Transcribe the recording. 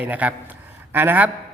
นะครับ นะครับ